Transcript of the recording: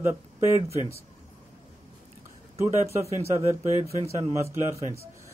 The paired fins. Two types of fins are there, paired fins and muscular fins.